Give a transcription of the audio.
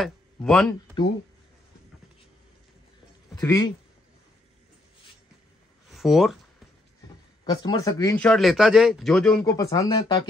1 2 3 4। Customer screenshot लेता जाए जो जो उनको पसंद है, ताकि।